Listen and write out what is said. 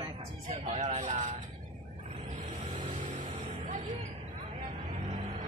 机车头要来拉。